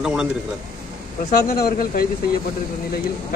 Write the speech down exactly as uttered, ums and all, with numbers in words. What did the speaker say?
உணர்ந்திருக்கிறது. பிரசாந்தன் அவர்கள் கைது செய்யப்பட்டிருக்கிற நிலையில்.